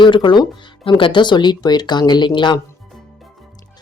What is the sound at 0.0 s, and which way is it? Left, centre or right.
Speech, left.